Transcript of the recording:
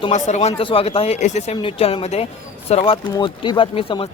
तुम्हा सर्वांचं स्वागत आहे SSM news चॅनलमध्ये. सर्वात मोठी बातमी समज.